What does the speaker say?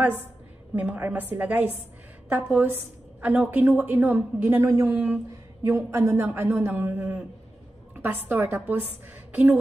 May mga armas sila, guys. Tapos, ano, kinuha, inom, ginanon yung ano ng pastor. Tapos, kinuha.